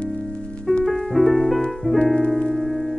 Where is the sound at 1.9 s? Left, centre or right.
Left.